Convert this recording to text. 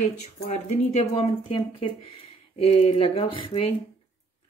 هیچ خواردنی دەبووە من تێم کرد لەگەڵ خوێی.